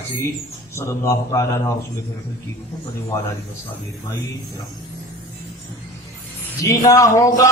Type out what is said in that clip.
सल्लल्लाहु तआला अला रसूलिल की मुहम्मद व अला आलिहि व सहबिही अजमईन। जीना होगा।